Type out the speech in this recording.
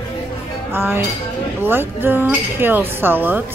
I like the kale salad.